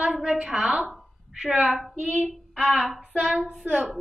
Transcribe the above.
方形的长是1、2、3、4、